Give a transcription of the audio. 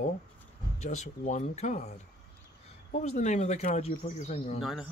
Just one card. What was the name of the card you put your finger on? Nine of